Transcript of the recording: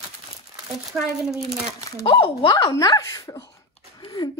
It's probably going to be Matt Simpson. Oh, wow, Nashville.